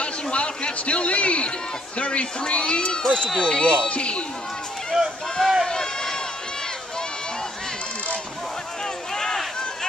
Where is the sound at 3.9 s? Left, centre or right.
Left.